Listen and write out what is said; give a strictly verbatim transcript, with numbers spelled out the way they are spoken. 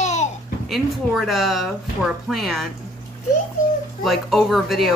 in Florida for a plant, like over video.